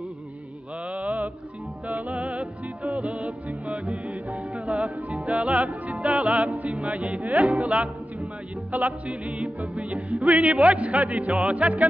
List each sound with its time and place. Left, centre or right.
0.9 s music: right